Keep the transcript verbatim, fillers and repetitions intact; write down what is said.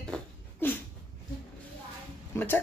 Mà chắc.